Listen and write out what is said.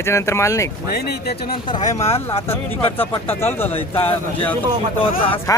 त्याच्यानंतर माल नाही? नाही, त्याच्यानंतर आहे माल. आता तिकडचा पट्टा चालू झालाय, म्हणजे आता पिंपळगावचा. हा.